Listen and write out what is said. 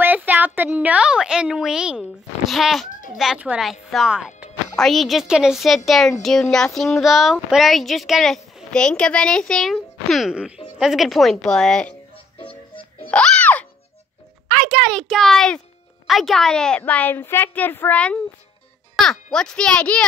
Without the no in wings. Heh, that's what I thought. Are you just gonna sit there and do nothing though? But are you just gonna think of anything? That's a good point, but... Ah! I got it, guys! I got it, my infected friends. Huh, what's the idea?